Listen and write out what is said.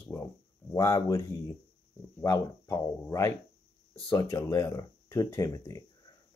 Well, why would Paul write such a letter to Timothy?